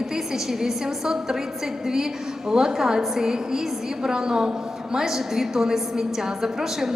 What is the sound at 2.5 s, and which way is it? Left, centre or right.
A man's voice, centre.